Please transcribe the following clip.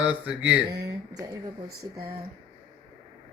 스기. 이제 읽어봅시다.